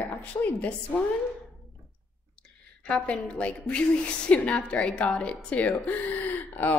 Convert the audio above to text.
Actually, this one happened like really soon after I got it too. Oh.